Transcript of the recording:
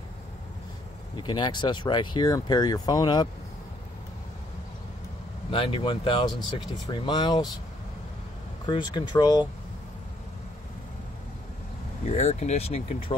You can access right here and pair your phone up. 91,063 miles. Cruise control. Your air conditioning control.